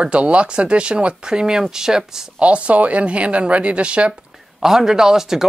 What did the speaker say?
Deluxe Edition with premium chips also in hand and ready to ship. $100 to